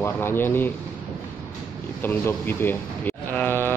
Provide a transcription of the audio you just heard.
Warnanya nih hitam dop gitu ya.